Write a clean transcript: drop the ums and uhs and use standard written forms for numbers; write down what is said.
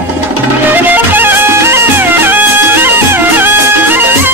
(no speech)